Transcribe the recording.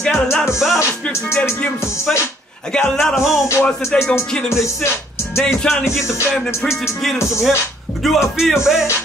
Got a lot of Bible scriptures that'll give them some faith. I got a lot of homeboys that they gon' kill him themselves. They ain't trying to get the family and preacher to get him some help. But do I feel bad?